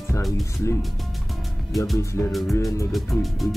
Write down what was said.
Time you sleep. Your bitch let a real nigga peep. We